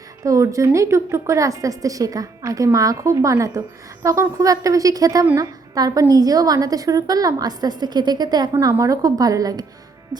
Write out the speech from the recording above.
তো ওর জন্যই টুকটুক করে আস্তে আস্তে শেখা। আগে মা খুব বানাতো, তখন খুব একটা বেশি খেতাম না, তারপর নিজেও বানাতে শুরু করলাম, আস্তে আস্তে খেতে খেতে এখন আমারও খুব ভালো লাগে।